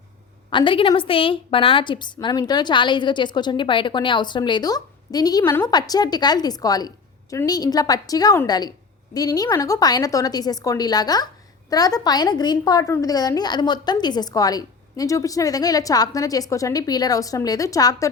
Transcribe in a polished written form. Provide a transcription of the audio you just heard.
అందరికీ నమస్తే. Banana chips మనం ఇంట్లోనే చాలా ఈజీగా చేసుకోవచ్చండి, బయట కొనే అవసరం లేదు. దీనికి మనము పచ్చి అరటికాయలు తీసుకోవాలి. చూడండి, ఇంట్లో పచ్చిగా ఉండాలి. దీనిని మనకు పైన తోన తీసేసుకోండి ఇలాగా. తర్వాత పైన గ్రీన్ పార్ట్ ఉంటుంది కదండి, అది మొత్తం తీసేసుకోవాలి. నేను చూపించిన విధంగా ఇలా చాక్తోనే చేసుకోవచ్చండి, పీలర్ అవసరం లేదు. చాక్తో.